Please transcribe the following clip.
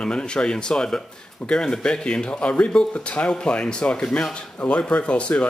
A minute and show you inside, but we'll go around the back end. I rebuilt the tailplane so I could mount a low profile servo.